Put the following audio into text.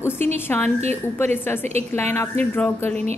उसी निशान के ऊपर इस तरह से एक लाइन आपने ड्रॉ कर लेनी।